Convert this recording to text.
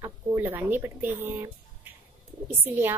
आपको लगाने पड़ते हैं, तो इसीलिए।